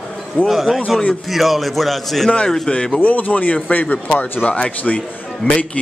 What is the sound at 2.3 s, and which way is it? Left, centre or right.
Speech, centre.